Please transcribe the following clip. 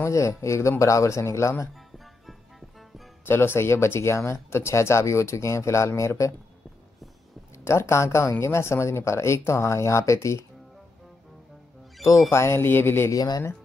मुझे, एकदम बराबर से निकला मैं। चलो सही है, बच गया मैं। तो 6 चाबी हो चुकी हैं फ़िलहाल मेरे पे। तो यार कहाँ कहाँ होंगे मैं समझ नहीं पा रहा। एक तो हाँ यहाँ पे थी, तो फाइनली ये भी ले लिया मैंने।